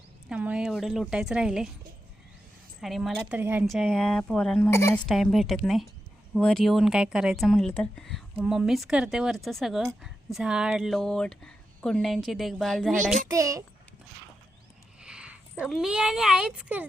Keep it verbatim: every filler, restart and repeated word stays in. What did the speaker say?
त्यामुळे एवढं लोटायचं राहिले. आणि मला तर ह्यांच्या ह्या पोरांमधूनच टाईम भेटत नाही वर येऊन काय करायचं म्हटलं तर. मम्मीच करते वरचं सगळं, झाड लोट, कुंड्यांची देखभाल, झाडां ते मी आणि आईच करते.